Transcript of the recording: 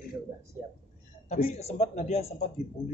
Juga udah siap. Tapi sempat Nadia sempat dibully.